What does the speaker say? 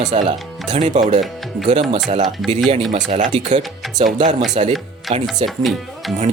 मसाला, धणे पावडर, गरम मसाला, बिर्याणी मसाला, तिखट, चवदार मसाले आणि चटणी. म्हणजे.